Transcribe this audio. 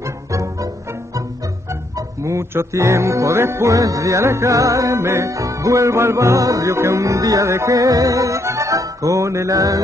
Mucho tiempo después de alejarme, vuelvo al barrio que un día dejé, con el